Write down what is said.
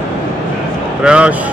Trash.